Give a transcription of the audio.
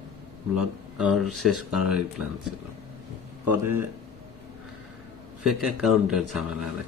Blog আমার শেষ করারই প্ল্যান ছিল। পরে ফেক অ্যাকাউন্টের ঝামেলা।